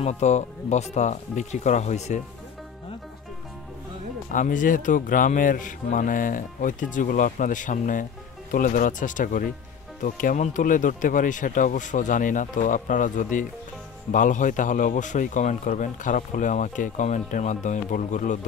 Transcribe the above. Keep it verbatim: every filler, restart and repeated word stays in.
মতো বস্তা বিক্রি করা হয়েছে। আমি যেহেতু গ্রামের মানে ঐতিহ্যগুলো আপনাদের সামনে তুলে ধরার চেষ্টা করি, তো কেমন তুলে ধরতে পারি সেটা অবশ্য জানি না। তো আপনারা যদি ভালো হয় তাহলে অবশ্যই কমেন্ট করবেন, খারাপ হলে আমাকে কমেন্টের মাধ্যমে ভুলগুলো।